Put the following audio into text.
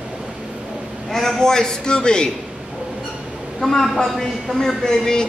And a boy, Scooby. Come on, puppy. Come here, baby.